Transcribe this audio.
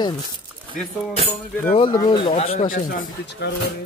5 somon so'mni beramiz. Bo'ldi, bo'ldi, olib tashlaymiz. Bitta chiqarib yuboring.